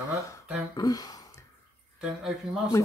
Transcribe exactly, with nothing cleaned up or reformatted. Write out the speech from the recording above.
Don't, don't open your mouth.